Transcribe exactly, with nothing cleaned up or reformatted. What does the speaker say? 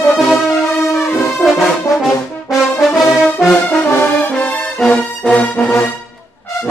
(no speech)